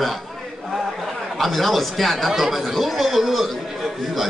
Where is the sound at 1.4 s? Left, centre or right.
Centre.